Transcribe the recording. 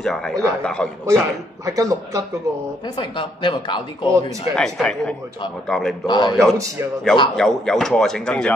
就係阿大學園我又老師嘅。係跟陸吉嗰個你忽然間，你係咪搞啲嗰個光圈啊？設計嗰個去做，我答你唔到啊！有好似啊個有錯啊！請更正。